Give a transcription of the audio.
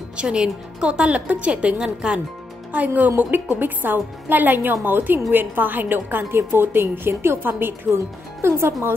Cho nên cậu ta lập tức chạy tới ngăn cản. Ai ngờ mục đích của Bích Dao lại là nhỏ máu tình nguyện và hành động can thiệp vô tình khiến Tiêu Phàm bị thương. Từng giọt máu.